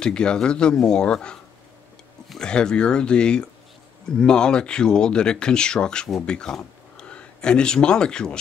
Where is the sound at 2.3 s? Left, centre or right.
Centre.